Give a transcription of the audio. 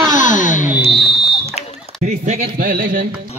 3 seconds violation.